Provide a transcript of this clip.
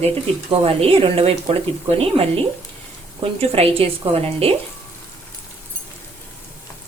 అయితే తిప్పుకోవాలి. రెండో వైపు కూడా తిప్పుకొని మళ్ళీ కొంచెం ఫ్రై చేసుకోవాలండి.